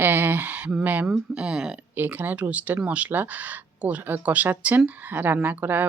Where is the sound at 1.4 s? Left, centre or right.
Centre.